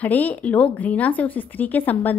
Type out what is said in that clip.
खड़े लोग घृणा से उस स्त्री के संबंध।